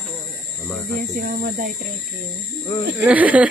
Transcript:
Hindi yan si Mama Dai trekking.